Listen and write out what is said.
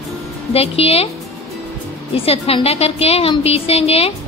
देखिए, इसे ठंडा करके हम पीसेंगे।